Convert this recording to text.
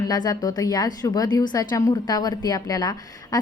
जातो. तर या शुभ दिवसाच्या मुहूर्तावरती आपल्याला.